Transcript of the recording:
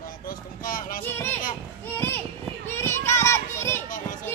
Terus ke muka, langsung ke muka. Kiri, kiri, kanan, kiri. Langsung.